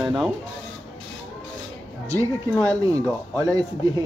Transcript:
Não é não? Diga que não é lindo, ó. Olha esse de